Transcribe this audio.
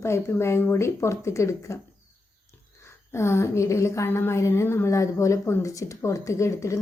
Piping ബാഗും കൂടി പുറത്തേക്ക് എടുക്കുക. വീഡിയോയിൽ കാണുന്ന മാതിരി തന്നെ നമ്മൾ അതുപോലെ പൊന്തിച്ചിട്ട് പുറത്തേക്ക് എടുത്തിട്ട്.